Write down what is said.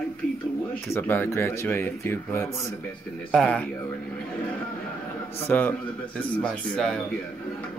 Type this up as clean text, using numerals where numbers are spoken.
Because I'm about to graduate in a few months. One of the best in this studio, anyway. So, this is my style. Yeah.